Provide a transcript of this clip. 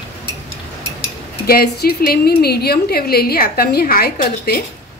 गॅसची फ्लेम मी मीडियम ठेवलेली, आता मी हाय करते.